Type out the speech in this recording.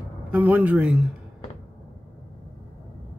I'm wondering.